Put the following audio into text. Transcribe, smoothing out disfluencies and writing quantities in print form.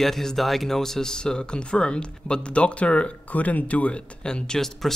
Get his diagnosis confirmed, but the doctor couldn't do it and just